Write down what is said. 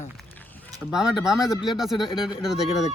বামে যে প্লেট আছে, এটা এটা দেখ, এটা দেখ।